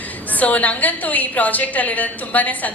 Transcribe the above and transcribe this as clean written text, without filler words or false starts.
So ನಂಗಂತೂ ಈ project ಅಲ್ಲಿರೋದು ತುಂಬಾನೇ.